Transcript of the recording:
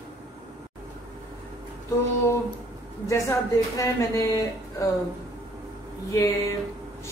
तो जैसा आप देख रहे हैं, मैंने ये।